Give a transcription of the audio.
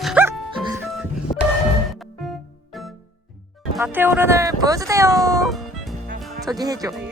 마테호른을 보여주세요. 저기 해줘.